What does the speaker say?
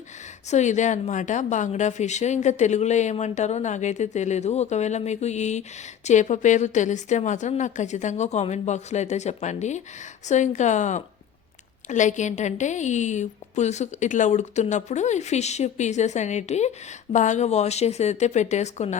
So ఇదే అనమాట బాంగడా fish. ఇంకా తెలుగులో ఏమంటారో నాకైతే తెలీదు. ఒకవేళ మీకు ఈ చేప పేరు తెలిస్తే మాత్రం నాకు ఖచ్చితంగా కామెంట్ బాక్స్లో అయితే చెప్పండి. సో ఇంకా లైక్ ఏంటంటే ఈ పులుసు ఇట్లా ఉడుకుతున్నప్పుడు ఈ ఫిష్ పీసెస్ అనేటివి బాగా వాష్ చేసి అయితే పెట్టేసుకున్నాను.